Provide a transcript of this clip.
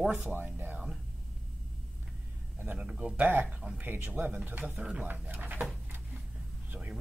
Fourth line down, and then it'll go back on page 11 to the third line down. So here